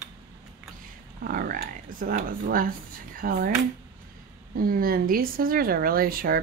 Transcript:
All right, so that was the last color. And then these scissors are really sharp.